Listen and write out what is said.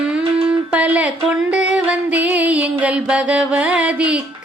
பல கொண்டு வந்தே எங்கள் பகவதிக்கு.